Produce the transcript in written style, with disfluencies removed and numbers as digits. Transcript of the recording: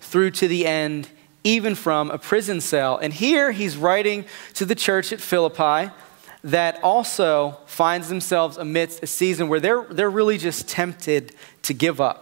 through to the end, even from a prison cell. And here he's writing to the church at Philippi that also finds themselves amidst a season where they're really just tempted to give up.